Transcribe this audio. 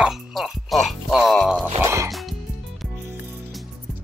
Ha ha ha.